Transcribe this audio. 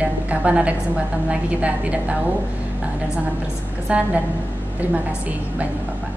Dan kapan ada kesempatan lagi kita tidak tahu, dan sangat berkesan dan terima kasih banyak, Bapak.